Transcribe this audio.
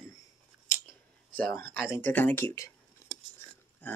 So I think they're kind of cute.